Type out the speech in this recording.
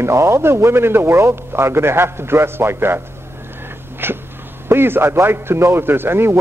And all the women in the world are going to have to dress like that. Please, I'd like to know if there's any